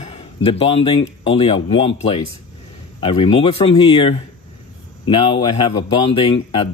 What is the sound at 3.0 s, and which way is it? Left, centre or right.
Speech, centre.